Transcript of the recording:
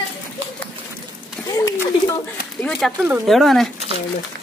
അയ്യോ, ചത്തും തോന്നുന്നു. എവിടെ മോനെ?